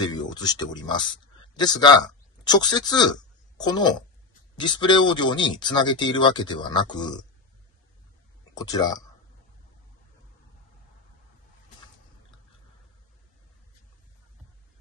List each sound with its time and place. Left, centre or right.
0.0 s speech: centre
8.5 s speech: centre